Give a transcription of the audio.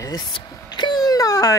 Ist